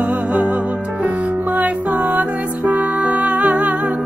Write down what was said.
My Father's hand.